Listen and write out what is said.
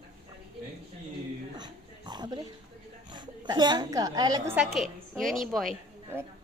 Thank you. Apa dia? Tak sangka. Lagu sakit. Yoni Boy.